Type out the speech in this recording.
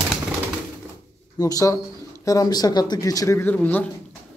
Yoksa her an bir sakatlık geçirebilir bunlar.